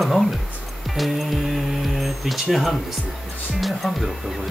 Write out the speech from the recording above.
何年ですか？ 1年半ですね。 1年半で650。